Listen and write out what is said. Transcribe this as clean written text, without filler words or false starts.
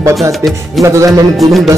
बचाते। इना दादा मेन गुदुम।